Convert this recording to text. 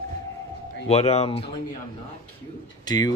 What, telling me I'm not cute? Do you